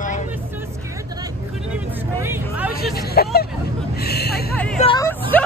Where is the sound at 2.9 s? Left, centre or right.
Left.